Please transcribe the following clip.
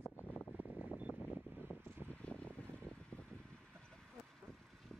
(no speech)